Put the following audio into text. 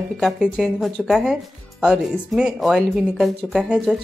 भी काफ़ी चेंज हो चुका है और इसमें ऑयल भी निकल चुका है जो।